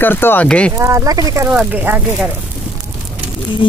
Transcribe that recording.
कर तो आगे। हाँ, लकड़ी करो आगे, आगे करो।